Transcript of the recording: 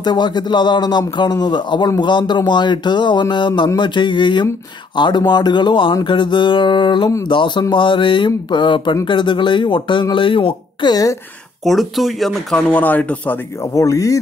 വാക്യത്തിൽ അതാണ് നാം കാണുന്നത്. അവൾ മുഖാന്തരമായിട്ട് അവന് നന്മ ചെയ്യുകയും ആടുമാടുകളും ആൺകഴുതുകളും ദാസന്മാരെയും പെൺകഴുതുകളെയും ഒട്ടകങ്ങളെയും ഒക്കെ കൊടുത്തു എന്ന് കാണുവാനായിട്ട് സാധിക്കും. അപ്പോൾ ഈ